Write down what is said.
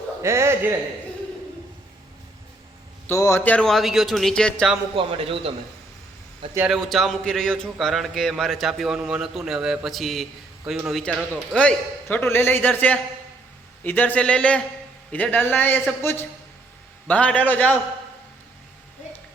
એ ધીરે ધીરે. તો અત્યારે હું આવી ગયો છું નીચે ચા મૂકવા માટે. જોઉં તમે, અત્યારે હું ચા મૂકી રહ્યો છું, કારણ કે મારે ચા પીવાનું મન હતું ને હવે પછી કયુંનો વિચાર હતો. ઓય છોટું, ले ले, इधर से, इधर से ले ले, इधर डालना है ये सब कुछ, बाहर डालो, जाओ.